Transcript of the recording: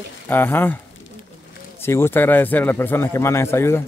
Ajá. Si gusta agradecer a las personas que mandan esta ayuda.